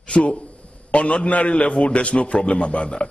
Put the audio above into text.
So, on ordinary level, there's no problem about that.